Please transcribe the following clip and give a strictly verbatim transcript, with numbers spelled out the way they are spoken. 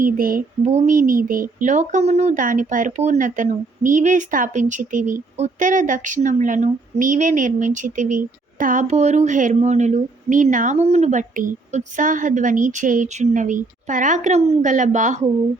నీదే, భూమి నీదే. లోకమును దాని పరిపూర్ణతను నీవే స్థాపించితివి. ఉత్తర దక్షిణములను నీవే నిర్మించితివి. తాబోరు హెర్మోనులు నీ నామమును బట్టి ఉత్సాహధ్వని చేయుచున్నవి. పరాక్రమము గల బాహువు.